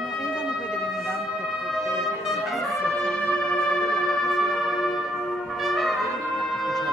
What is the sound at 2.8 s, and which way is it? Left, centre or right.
Music, centre.